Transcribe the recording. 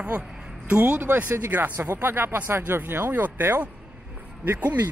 Tudo vai ser de graça. Só vou pagar a passagem de avião e hotel e comida.